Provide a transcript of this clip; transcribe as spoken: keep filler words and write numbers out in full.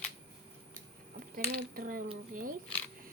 Obtener Troll Gate.